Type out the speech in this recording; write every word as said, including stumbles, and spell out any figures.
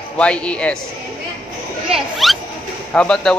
Y E S. Yes. How about the